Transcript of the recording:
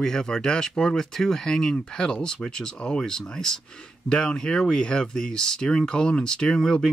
We have our dashboard with two hanging pedals, which is always nice. Down here we have the steering column and steering wheel being